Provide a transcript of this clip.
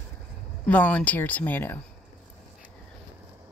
Volunteer tomato.